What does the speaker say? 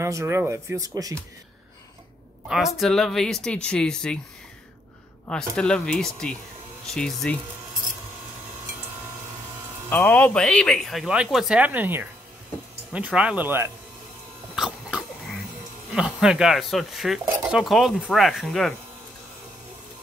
Mozzarella. It feels squishy. Hasta la vista, cheesy. Hasta la vista, cheesy. Oh, baby. I like what's happening here. Let me try a little of that. Oh my God, it's so cold and fresh and good.